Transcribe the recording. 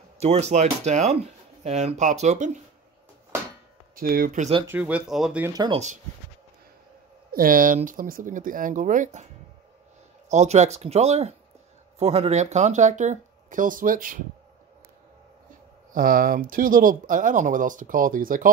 Door slides down and pops open to present you with all of the internals. And let me see if I can get the angle right. Alltrax controller, 400 amp contactor, kill switch, two little, I don't know what else to call these. I call